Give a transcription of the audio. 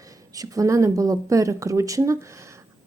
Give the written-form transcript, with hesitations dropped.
Щоб вона не була перекручена.